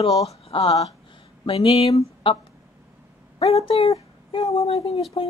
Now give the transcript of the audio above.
Little, my name up, right up there. Yeah, where my finger's pointing.